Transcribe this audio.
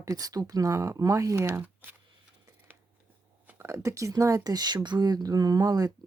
Підступна магія. Такі, знаєте, щоб ви, ну, мали.